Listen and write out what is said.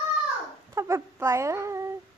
Thaj pais pais.